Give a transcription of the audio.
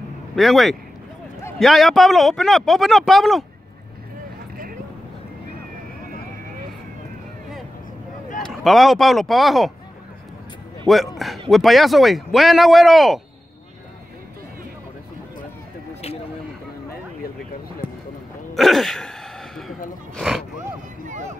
Bien, güey. Ya, ya, Pablo. Open up, open up, Pablo. Pa' abajo, Pablo, pa' abajo. Güey, güey, payaso, güey. Buena, güero. Por eso este güey se mira muy amontonado en medio y el Ricardo se le amontona en todo. Tú te jalas por todo, güey.